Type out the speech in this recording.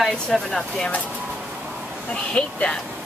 7-Up, damn it. I hate that.